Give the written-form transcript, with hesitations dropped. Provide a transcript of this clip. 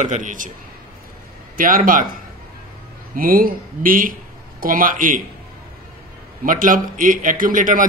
કરીએ છીએ. ત્યારબાદ મૂવ બી કોમા એ, મતલબ એ એક્યુમ્યુલેટરમાં.